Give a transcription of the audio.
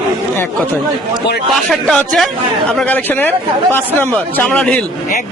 এক কথায়। পাশেরটা হচ্ছে আপনার কালেকশনের 5 নাম্বার, চামড়া ঢিল।